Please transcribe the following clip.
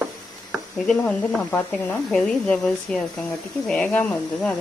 இதில் வந்து நான் பார்த்தீங்கன்னா பெரிய ஜவ்வரிசியாக இருக்கங்காட்டிக்கு வேகாமல் இருந்தது. அதை.